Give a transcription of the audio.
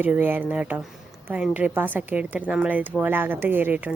രൂപയായിരുന്നു കേട്ടോ. അപ്പോൾ എൻട്രി പാസ്സൊക്കെ എടുത്തിട്ട് നമ്മൾ ഇതുപോലെ അകത്ത് കയറിയിട്ടുണ്ട്.